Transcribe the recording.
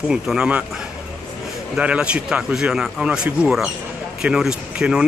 Appunto, no, ma dare la città così a una figura che non